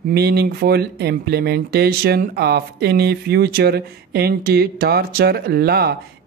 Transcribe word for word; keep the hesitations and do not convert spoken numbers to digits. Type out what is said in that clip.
Meaningful implementation of any future anti-torture law.